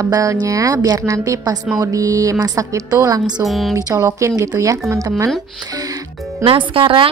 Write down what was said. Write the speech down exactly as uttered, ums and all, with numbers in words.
Kabelnya biar nanti pas mau dimasak itu langsung dicolokin gitu ya teman-teman. Nah sekarang